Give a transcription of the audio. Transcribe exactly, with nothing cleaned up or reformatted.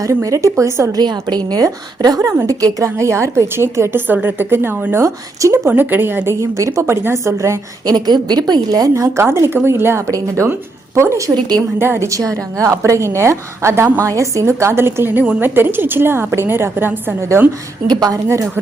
யாரும் மிரட்டி போய் சொல்றியா அப்படின்னு ரகுராம் வந்து கேட்குறாங்க. யார் பேச்சையும் கேட்டு சொல்றதுக்கு நான் ஒன்றும் சின்ன பொண்ணு கிடையாது, என் விருப்பப்படி தான் சொல்கிறேன். எனக்கு விருப்பம் இல்லை, நான் காதலிக்கவும் இல்லை அப்படின்னதும் புவனேஸ்வரி டீம் வந்து அதிர்ச்சியாகிறாங்க. அப்புறம் என்ன, அதான் மாயா சீனு காதலிக்கலன்னு உண்மை தெரிஞ்சிருச்சுல அப்படின்னு ரகுராம் சொன்னதும், இங்கே பாருங்க ரகு.